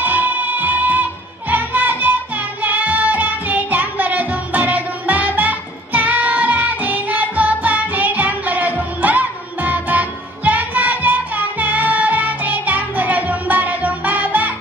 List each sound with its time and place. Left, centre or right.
0.0 s music: right